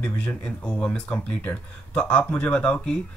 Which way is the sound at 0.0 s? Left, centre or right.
Centre.